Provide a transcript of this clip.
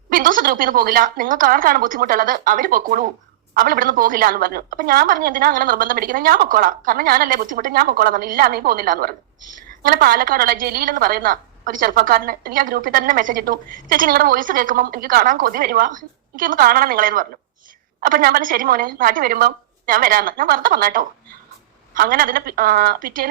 ബിന്ദൂസ് ഗ്രൂപ്പിൽ നിന്ന് പോകില്ല, നിങ്ങൾക്ക് ആർക്കാണ് ബുദ്ധിമുട്ടുള്ളത് അവര് പൊക്കോളൂ, അവൾ ഇവിടുന്ന് പോകില്ല എന്ന് പറഞ്ഞു. അപ്പൊ ഞാൻ പറഞ്ഞു, എന്തിനാ അങ്ങനെ നിർബന്ധം പിടിക്കുന്നത്, ഞാൻ പൊക്കോളാം, കാരണം ഞാനല്ലേ ബുദ്ധിമുട്ട്, ഞാൻ പൊക്കോളാം പറഞ്ഞു. ഇല്ല, നീ പോകുന്നില്ല എന്ന് പറഞ്ഞു. അങ്ങനെ പാലക്കാടുള്ള ജലീൽ എന്ന് പറയുന്ന ഒരു ചെറുപ്പക്കാരന് എനിക്ക് ആ ഗ്രൂപ്പിൽ തന്നെ മെസ്സേജ് ഇട്ടു, ചേച്ചി നിങ്ങളുടെ വോയിസ് കേൾക്കുമ്പോൾ എനിക്ക് കാണാൻ കൊതി വരുവാ, എനിക്കൊന്ന് കാണണം നിങ്ങളെന്ന് പറഞ്ഞു. അപ്പൊ ഞാൻ പറഞ്ഞു, ശരി മോനെ, നാട്ടിൽ വരുമ്പം ഞാൻ വരാന്ന്. ഞാൻ വെറുതെ പറഞ്ഞോ. അങ്ങനെ അതിന്റെ പിറ്റേന്ന്.